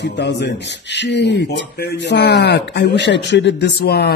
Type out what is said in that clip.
2000. Shit. Fuck. I wish I traded this one.